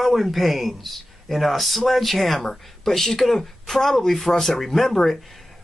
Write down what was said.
Growing Pains and a Sledgehammer. But she's going to probably, for us that remember it,